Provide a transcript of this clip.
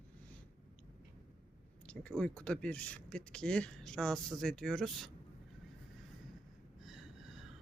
Çünkü uykuda bir bitkiyi rahatsız ediyoruz.